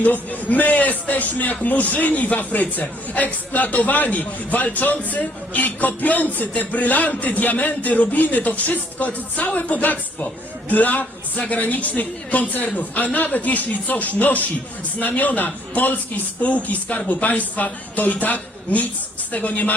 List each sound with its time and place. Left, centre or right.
0.0 s a man's voice: left